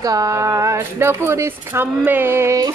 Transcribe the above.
Gosh, the food is coming.